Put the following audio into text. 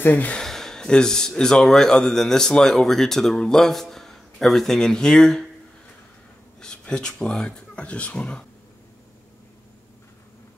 Thing is all right other than this light over here to the left. Everything in here is pitch black. I just wanna.